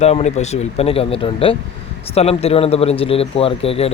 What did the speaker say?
ചിന്താമണി പശു വിൽപ്പനയ്ക്ക് വന്നിട്ടുണ്ട്. സ്ഥലം തിരുവനന്തപുരം ജില്ലയിലെ പൂവാർ KK.